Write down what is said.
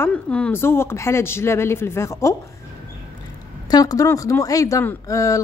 مزوق بحال هاد الجلابه اللي في ال vert eau. كنقدروا نخدموا أيضا.